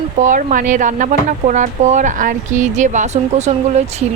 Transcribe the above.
পর মানে রান্নাবান্না করার পর আর কি যে বাসন কোসনগুলো ছিল।